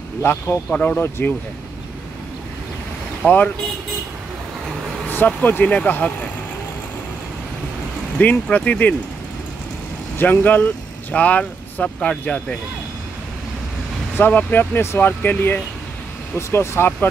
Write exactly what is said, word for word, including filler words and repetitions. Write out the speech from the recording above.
लाखों करोड़ों जीव है और सबको जीने का हक है। दिन प्रतिदिन जंगल झाड़ सब काट जाते हैं, सब अपने अपने स्वार्थ के लिए उसको साफ कर।